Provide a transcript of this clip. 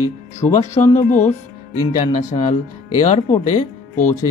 Subhash Chandra Bose international এয়ারপোর্টে পৌঁছে।